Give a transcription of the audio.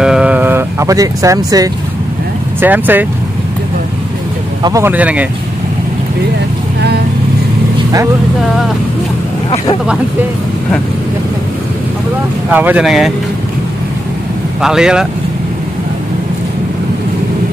Apa sih CMC? CMC. Apa ngono jenenge? BSA. Hah? Apa jenenge? Lali ya lah.